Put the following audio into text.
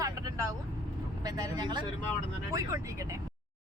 കണ്ടിട്ടുണ്ടാവും. അപ്പൊ എന്തായാലും ഞങ്ങള് പോയിക്കൊണ്ടിരിക്കട്ടെ.